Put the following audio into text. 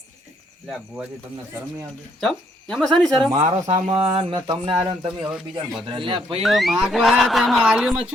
એટલે આ ભુવાજી, તમને શરમ નહીં આવતી? ચમ, એમાં શાની શરમ? મારો સામાન મેં તમને આલ્યો ને તમે હવે બીજાને ભદ્રા. એટલે ભાઈ, હવે માગવા આયા હતા, એમાં આલ્યોમાં.